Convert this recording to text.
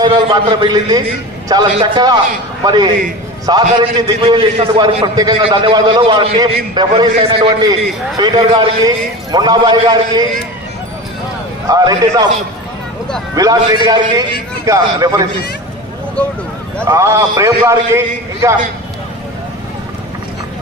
మాత్రం మిగిలింది. చాలా చక్కగా మరి సహకరించి దిగ్విజయం చేసినందుకు వారికి ప్రత్యేకంగా ధన్యవాదాలు. వారి టీం రెఫరీస్ అయినటువంటి పీటర్ గారికి, మున్నాబాయి గారికి, రెడ్డి సాబ్ విలాస్ రెడ్డి గారికి, ఇంకా రెఫరీస్ ప్రేమ్ గారికి, ఇంకా.